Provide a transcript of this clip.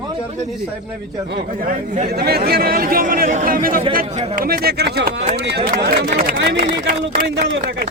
વિચાર છે ને, ઈ સાહેબના વિચાર છે. તમે અત્યારે આલજો મને રોટલા, અમે તો કદાચ ગમે તે કરશો. કાયમી નિકાલનું કરીને દાદો.